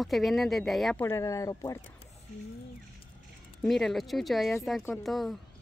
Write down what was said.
Que vienen desde allá por el aeropuerto. Sí. Miren, los chuchos allá están con todo.